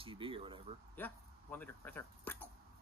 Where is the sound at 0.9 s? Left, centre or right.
Centre.